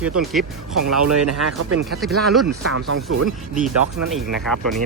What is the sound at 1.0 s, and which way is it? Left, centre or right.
Speech, right.